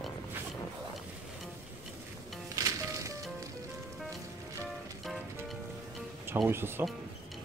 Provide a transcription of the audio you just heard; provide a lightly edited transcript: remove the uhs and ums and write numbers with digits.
자고 있었어?